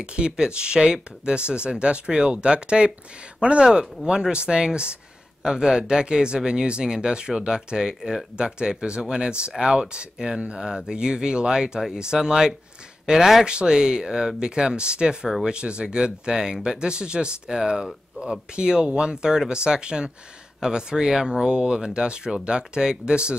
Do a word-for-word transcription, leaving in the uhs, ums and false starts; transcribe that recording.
Keep its shape. This is industrial duct tape. One of the wondrous things of the decades I've been using industrial duct tape, uh, duct tape is that when it's out in uh, the U V light, that is sunlight, it actually uh, becomes stiffer, which is a good thing. But this is just uh, a peel one-third of a section of a three M roll of industrial duct tape. This is